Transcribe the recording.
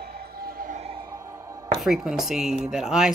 frequency that I